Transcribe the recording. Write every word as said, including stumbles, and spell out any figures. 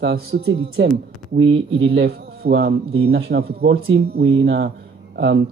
Sote the term we e dey left from the national football team we na um.